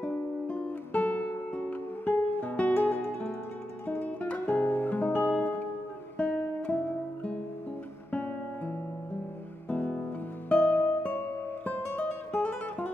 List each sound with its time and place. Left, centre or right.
0.0 s music: left
4.6 s guitar: left
6.1 s music: left
8.1 s guitar: left
9.7 s music: left